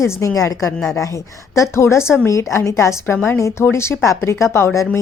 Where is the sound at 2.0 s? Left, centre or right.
Centre.